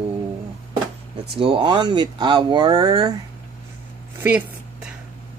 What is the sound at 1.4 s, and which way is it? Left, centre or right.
Speech, centre.